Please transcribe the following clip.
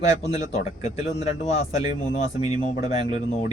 കുഴപ്പമൊന്നുമില്ല. തുടക്കത്തിൽ 1-2 മാസം അല്ലെങ്കിൽ 3 മാസം മിനിമം ഇവിടെ ബാംഗ്ലൂരിൽ നിന്ന് ഓടി.